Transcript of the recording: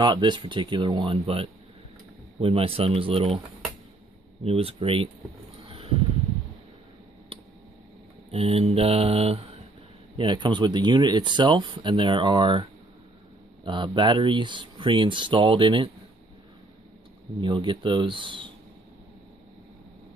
Not this particular one, but when my son was little, it was great. And yeah, it comes with the unit itself, and there are batteries pre-installed in it. And you'll get those.